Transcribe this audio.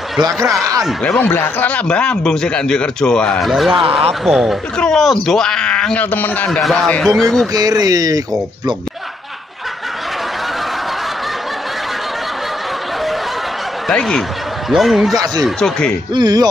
Blakrakan. Lah wong blakrak lah mbambung sih gak duwe kerjaan. Lah lah apa? Iki londo angel temen kandhane. Bambung iku kere, goblok. Lah iki Ya enggak sih. Soge. Iya.